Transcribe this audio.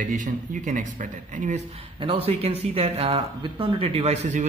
Variation you can expect it anyways. And also you can see that with non-rooted devices you will